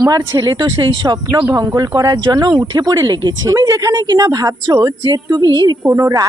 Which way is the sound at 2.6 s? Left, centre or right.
Right.